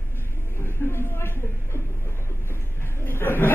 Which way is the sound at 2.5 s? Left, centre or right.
Left.